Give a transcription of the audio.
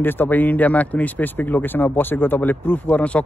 Days तपाईँ इन्डियामा कुनै स्पेसिफिक लोकेसनमा बसेको तपाईँले प्रुफ गर्न सक्नु।